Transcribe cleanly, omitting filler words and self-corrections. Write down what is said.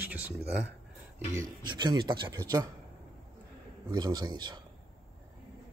시켰습니다. 이게 수평이 딱 잡혔죠? 이게 정상이죠.